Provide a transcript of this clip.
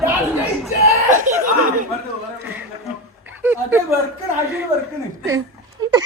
അതെ, വെറുക്കണ്, ആശുപത്രി വെറുക്കണ്.